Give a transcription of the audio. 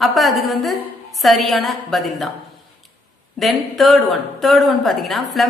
அப்ப அதுக்கு வந்து சரியான பதில் தான். Then third one பார்த்தீங்கன்னா,